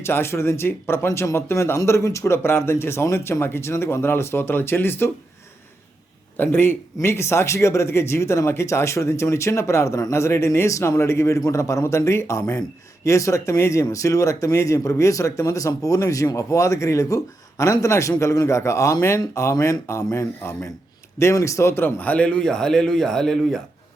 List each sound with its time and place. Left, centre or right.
0.0 s speech: left
6.3 s speech: left; by 23.6 s centre